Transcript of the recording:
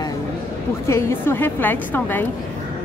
Porque isso reflete também.